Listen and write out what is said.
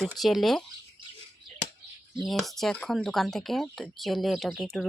চেলে নিয়ে এসছে এখন দোকান থেকে, তো চেলে এটাকে একটু।